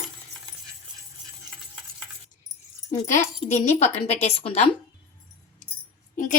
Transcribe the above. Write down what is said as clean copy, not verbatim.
ఇంకా దీన్ని పక్కన పెట్టేసుకుందాం. ఇంకా.